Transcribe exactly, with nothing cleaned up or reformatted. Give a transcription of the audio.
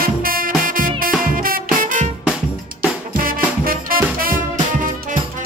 (no speech)